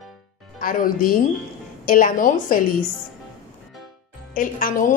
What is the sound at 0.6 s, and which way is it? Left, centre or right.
A woman's voice, left.